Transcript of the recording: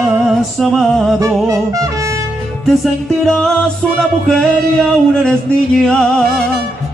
Has amado, te sentirás una mujer y aún eres niña.